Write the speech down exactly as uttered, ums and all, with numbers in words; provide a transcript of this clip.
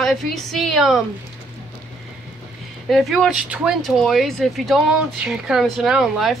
If you see, um, and if you watch Twin Toys, if you don't, you're kind of missing out on life.